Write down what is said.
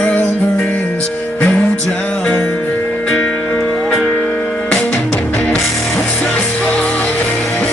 Brings you down.